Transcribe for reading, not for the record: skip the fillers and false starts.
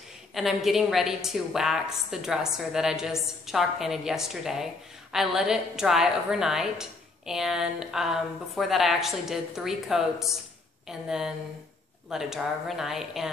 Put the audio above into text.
And I'm getting ready to wax the dresser that I just chalk painted yesterday. I let it dry overnight, and before that I actually did 3 coats and then let it dry overnight.